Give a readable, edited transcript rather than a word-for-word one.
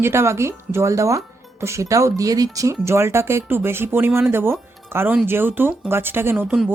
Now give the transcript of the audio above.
যেটা বাকি জল দেওয়া, তো সেটাও দিয়ে দিচ্ছি। জলটাকে একটু বেশি পরিমাণে দেবো, কারণ যেহেতু গাছটাকে নতুন।